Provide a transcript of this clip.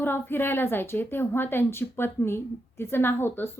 फिरायला जायचे तेव्हा त्यांची पत्नी, तिचं नाव होतं.